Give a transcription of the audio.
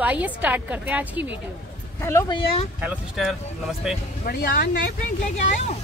आइए स्टार्ट करते हैं आज की वीडियो। हेलो भैया। हेलो सिस्टर, नमस्ते। बढ़िया, नए प्रिंट लेके आए हो?